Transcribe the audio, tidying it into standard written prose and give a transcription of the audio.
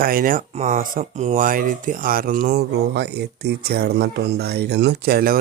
കഴിഞ്ഞ മാസം 3600 രൂപ എത്തിച്ചേർന്നിട്ടുണ്ടായിരുന്നു. ചിലവ്.